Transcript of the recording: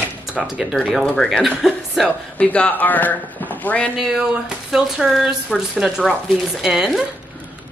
It's about to get dirty all over again. So we've got our brand new filters. We're just gonna drop these in.